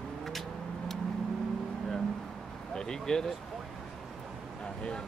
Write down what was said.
Yeah. Did he get it? Not here.